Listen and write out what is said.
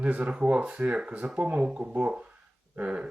Не зарахував це як за помилку, бо